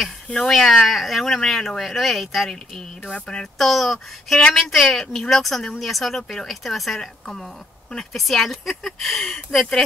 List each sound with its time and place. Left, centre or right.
0.5 s speech: centre
4.4 s speech: centre
4.6 s speech: centre